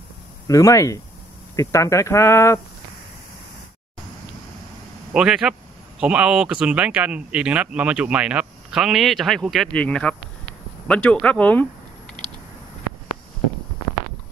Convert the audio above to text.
หรือไม่ ติดตามกันนะครับ โอเคครับ ผมเอากระสุน blank gun อีกหนึ่งนัดมาบรรจุใหม่นะครับ ครั้งนี้จะให้ครูเกตยิงนะครับ บรรจุครับผม